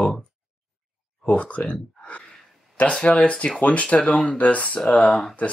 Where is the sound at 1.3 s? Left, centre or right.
Left.